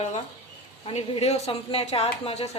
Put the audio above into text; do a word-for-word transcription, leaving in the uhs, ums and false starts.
कळवा आणि व्हिडिओ संपण्याच्या आत माझ्या.